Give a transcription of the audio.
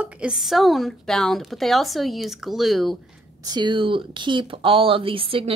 Book is sewn bound, but they also use glue to keep all of the